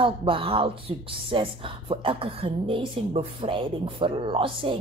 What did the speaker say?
Elk behaald succes, voor elke genezing, bevrijding, verlossing.